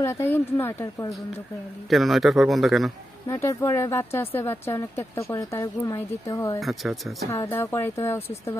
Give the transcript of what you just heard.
খোলা থাকে, কিন্তু 9টার পর বন্ধ করে দিই। কেন 9টার পর বন্ধ কেন? 9টার পরে বাচ্চা আছে, বাচ্চা অনেক ত্যক্ত করে, তার ঘুমাই দিতে হয়। আচ্ছা আচ্ছা আচ্ছা। খাওয়া দাওয়া করাইতে হয়, অসুস্থ।